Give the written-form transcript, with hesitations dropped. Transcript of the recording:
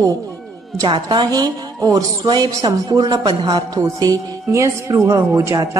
हो जाता है और स्वयं संपूर्ण पदार्थों से निस्पृह हो जाता।